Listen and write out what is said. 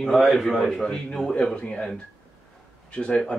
He knew everybody. He knew everything, and just I.